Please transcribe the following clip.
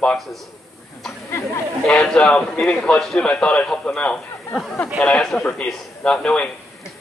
Boxes. And me being a college student, I thought I'd help them out. And I asked them for a piece, not knowing.